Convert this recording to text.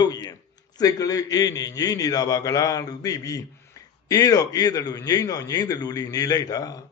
လုပ်ရင်စိတ်ကလေးအေးနေငြိမ့်နေတာပါကလားလို့သိပြီးအေးတော့အေးတယ်လို့ငြိမ့်တော့ငြိမ့်တယ်လို့လေးနေလိုက်တာ။